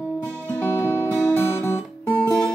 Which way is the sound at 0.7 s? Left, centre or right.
Left.